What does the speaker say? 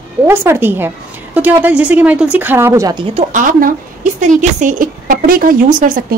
ओस पड़ती है तो क्या होता है, जैसे कि हमारी तुलसी खराब हो जाती है, तो आप ना इस तरीके से एक कपड़े का यूज़ कर सकते हैं।